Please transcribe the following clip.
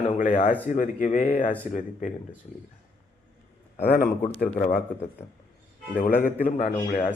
உங்களை ஆசீர்வதிக்கவே ஆசீர்வதிப்பேன் என்று சொல்கிறார். அதான் நம்ம கொடுத்திருக்கிற வாக்குத்தத்தம். இந்த உலகத்திலும் நான் உங்களை.